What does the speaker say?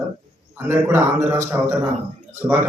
అందరికి కూడా ఆంధ్ర రాష్ట్ర అవతరణ శుభాకాంక్షలు.